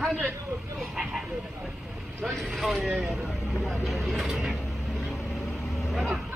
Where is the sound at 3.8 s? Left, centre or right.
Centre.